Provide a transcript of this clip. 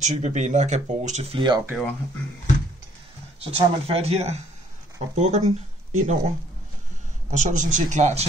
Type binder kan bruges til flere opgaver. Så tager man fat her og bukker den ind over, og så er du sådan set klar til.